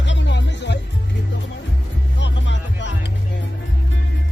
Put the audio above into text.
เข้ามาหน่อยไม่สวยบิดตัวเข้ามา ก็เข้ามาตรงกลาง